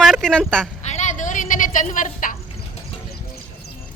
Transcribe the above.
ಮಾಡ್ತೀನಂತ. ಅಣ್ಣ, ದೂರಿಂದನೇ ಚಂದ ಬರುತ್ತಾ.